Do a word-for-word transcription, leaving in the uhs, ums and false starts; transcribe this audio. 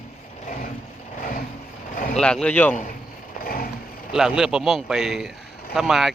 ลากเรือย่อง ลากเรือประมงไป ทำมา